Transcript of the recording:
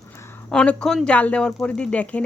অনেকক্ষণ জাল দেওয়ার পরে দিয়ে দেখেন।